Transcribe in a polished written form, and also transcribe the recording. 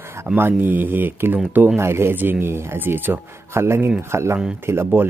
Amani hi kilungto ngai lheh jenge, ajeh chu khat langin khat lang thil abol.